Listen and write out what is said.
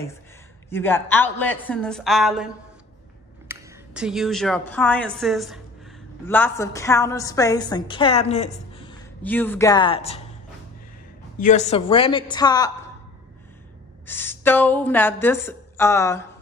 You've got outlets in this island to use your appliances, lots of counter space and cabinets. You've got your ceramic top stove. Now this